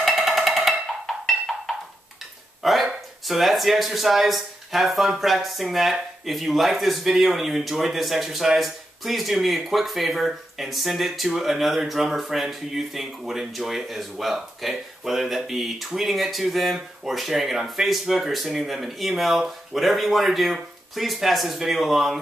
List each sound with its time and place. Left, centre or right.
0.0 s music: centre
2.6 s speech: centre